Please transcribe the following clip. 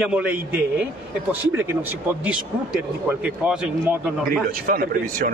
Le idee, è possibile che non si può discutere di qualche cosa in modo normale? Grillo, ci fa una previsione?